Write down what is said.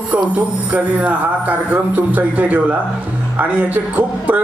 कौतुक करीन. हा कार्यक्रम तुमचा इथे ठेवला आणि याचे खूप.